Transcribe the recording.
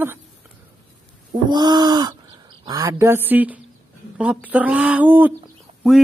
Wah, ada si lobster laut.